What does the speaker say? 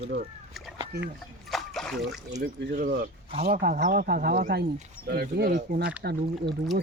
ঠিক আছে। হাওয়া খা, হাওয়া খা, হাওয়া খাইনি। এই কোনারটা ডুবো।